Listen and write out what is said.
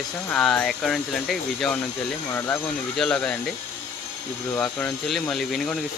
ఎక్కడ నుంచి అంటే విజయవాడ నుంచి వెళ్ళి మొన్నటిదాకా ఉంది విజయవాడలో కదండి. ఇప్పుడు అక్కడ నుంచి వెళ్ళి మళ్ళీ వినుకొండకి.